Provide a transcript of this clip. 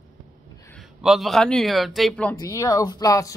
Want we gaan nu theeplanten hier overplaatsen.